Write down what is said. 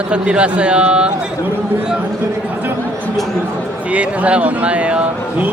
터 뛰러 왔어요. 뒤에 있는 사람 엄마예요.